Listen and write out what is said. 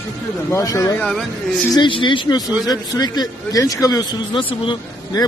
Teşekkür ederim. Maşallah. Size hiç değişmiyorsunuz. Hep sürekli genç kalıyorsunuz. Nasıl bunu ne